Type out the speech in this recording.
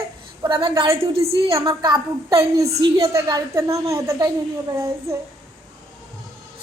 পরে আমি গাড়িতে উঠেছি, আমার কাপড়টাই নিয়ে ছিঁড়ে গাড়িতে নামায় টাইনে নিয়ে বেড়াইছে।